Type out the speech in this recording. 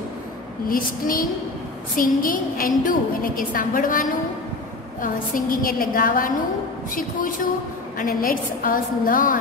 Listening, singing and do, એટલે કે સાંભળવાનું, સિંગિંગ એટલે ગાવાનું શીખવું છું અને let's us learn.